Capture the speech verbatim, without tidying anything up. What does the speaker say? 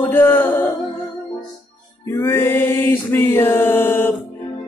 You raise me up.